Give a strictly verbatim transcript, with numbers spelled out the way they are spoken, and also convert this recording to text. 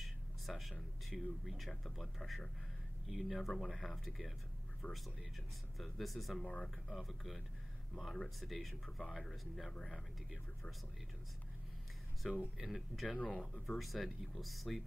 Session to recheck the blood pressure. You never want to have to give reversal agents. So this is a mark of a good moderate sedation provider, is never having to give reversal agents. So in general, Versed equals sleep.